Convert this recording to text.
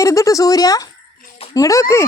വരുന്നിട്ട് സൂര്യ, ഇങ്ങോട്ട് നോക്ക്.